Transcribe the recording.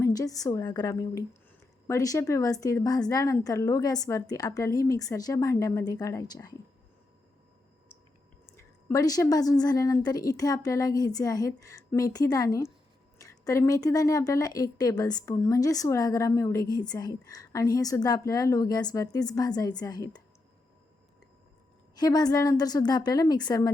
म्हणजे 16 ग्राम एवढी. बडीशेप व्यवस्थित भाजल्यानंतर लो गॅसवरती आपल्याला ही मिक्सरच्या भांड्यामध्ये काढायची आहे. बडीशेप भाजून झाल्यानंतर इथे आपल्याला घ्यायचे आहेत मेथीदाणे. तर मेथीदाणे आपल्याला 1 टेबलस्पून म्हणजे 16 ग्राम एवढे घ्यायचे आहेत आणि हे सुद्धा आपल्याला लो गॅसवरतीच भाजायचे आहेत. हे भाजल्यानंतर सुद्धा आपल्याला मिक्सरमध्ये